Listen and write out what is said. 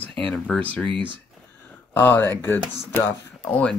Anniversaries, all that good stuff. Oh, and